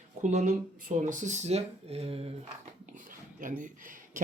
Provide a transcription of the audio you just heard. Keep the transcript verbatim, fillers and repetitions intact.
Kullanım sonrası size e, yani.